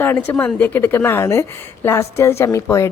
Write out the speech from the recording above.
കാണിച്ച് മന്തിയൊക്കെ എടുക്കുന്നതാണ്. ലാസ്റ്റ് അത് ചമ്മിപ്പോയി.